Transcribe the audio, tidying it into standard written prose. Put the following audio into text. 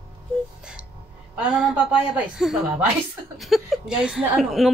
Para naman papaya, guys. Guys na ano.